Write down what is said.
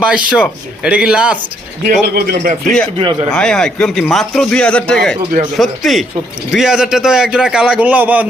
2200। এটা কি লাস্ট? 2000 করে দিলাম ভাই, fixed 2000। High high, কোন কি মাত্র 2000 টাকায়? মাত্র 2000। সত্যি? সত্যি। 2000 টাকা তো এক জোড়া কালা গোল্লাও পাওয়া।